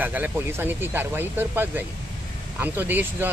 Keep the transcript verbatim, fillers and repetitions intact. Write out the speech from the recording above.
जाल्यार पोलिसांनी ती कारवाई करपाक जाय. आमचो देश जो.